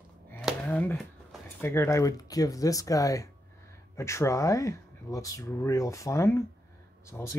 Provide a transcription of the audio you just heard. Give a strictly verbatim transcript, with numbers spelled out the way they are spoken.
And I figured I would give this guy a try. It looks real fun. So I'll see.